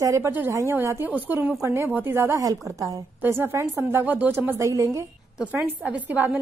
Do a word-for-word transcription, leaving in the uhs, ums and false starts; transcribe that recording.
चेहरे पर जो झाइयां हो जाती हैं उसको रिमूव करने में बहुत ही ज्यादा हेल्प करता है। तो इसमें फ्रेंड्स हम लगभग दो चम्मच दही लेंगे। तो फ्रेंड्स अब इसके बाद में।